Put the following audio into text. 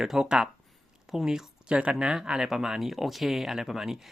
ดี๋ยวโทรกลับ พรุ่งนี้เจอกันนะ อะไรประมาณนี้ โอเค อะไรประมาณนี้